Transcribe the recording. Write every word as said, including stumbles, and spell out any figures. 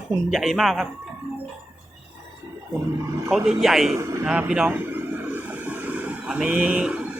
หุ่นใหญ่มากครับ หุ่นเขาจะใหญ่นะครับพี่น้อง อันนี้